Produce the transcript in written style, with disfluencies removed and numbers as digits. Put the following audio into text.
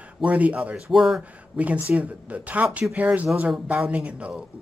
where the others were. We can see that the top two pairs, those are bounding in the